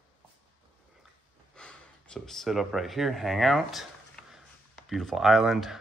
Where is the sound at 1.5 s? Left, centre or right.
Centre.